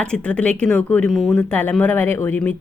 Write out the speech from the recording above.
ആ ചിത്രത്തിലേക്ക് നോക്കൂ, ഒരു 3 തലമുറ വരെ ഒരുമിച്ച്.